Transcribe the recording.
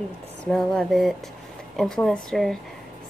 With the smell of it. Influenster.